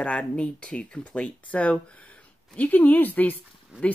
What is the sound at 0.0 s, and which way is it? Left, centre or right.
Speech, left.